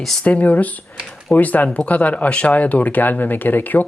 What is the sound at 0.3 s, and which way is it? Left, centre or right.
Speech, left.